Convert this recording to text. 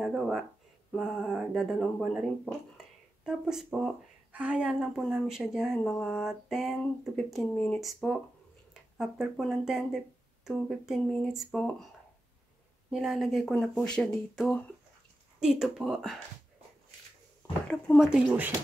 Ginagawa. Magdadalawang buwan na rin po. Tapos po, hahayaan lang po namin siya dyan, mga 10 to 15 minutes po. After po ng 10 to 15 minutes po, nilalagay ko na po siya dito. Dito po. Para po matuyo siya.